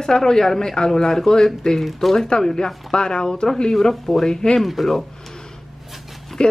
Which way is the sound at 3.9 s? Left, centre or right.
Centre.